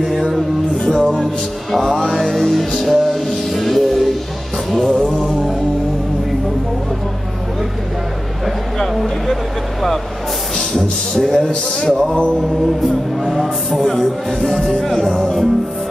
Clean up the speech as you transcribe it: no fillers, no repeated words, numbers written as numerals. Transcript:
In those eyes as they close. So sing a song for your bleeding love.